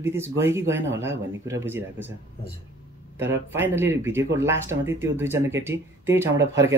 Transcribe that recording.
विदेश गए कि गएन होला भन्ने कुरा बुझिरहेको छ। तर फाइनली भिडियोको लास्टमा चाहिँ त्यो दुईजना केटी त्यही ठाउँबाट फर्केर।